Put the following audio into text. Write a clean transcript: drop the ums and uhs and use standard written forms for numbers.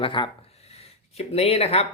นะครับ คลิปนี้นะครับ